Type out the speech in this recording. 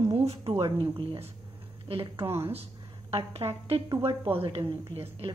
Move toward nucleus. Electrons attracted toward positive nucleus.